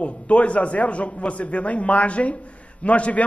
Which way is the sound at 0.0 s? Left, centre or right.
Left.